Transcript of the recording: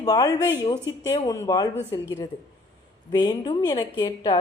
வாழ்வை யோசித்தே உன் வாழ்வு செல்கிறது. வேண்டும் என கேட்டால்.